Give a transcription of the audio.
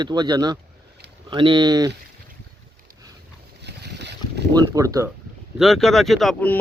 वजन आणि ऊन पडतं. जर कदाचित आपण.